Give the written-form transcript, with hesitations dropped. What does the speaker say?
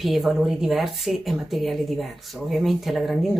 E valori diversi e materiale diverso. Ovviamente la grande